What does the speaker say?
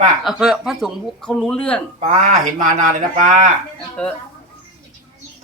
ป้า เออพระสงฆ์เขารู้เรื่อง ป้าเห็นมานานเลยนะป้า เออ